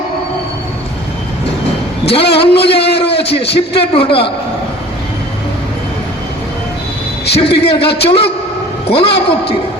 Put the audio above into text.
যারা অন্য জায়গায় রয়েছে shifted voter, shifting এর কাজ চলুক, কোনো আপত্তি নেই।